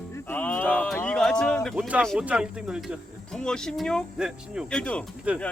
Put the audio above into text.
아, 이거 안 치는데 옷장 1등입니다, 1등. 붕어 16 네, 16. 1등. 1등.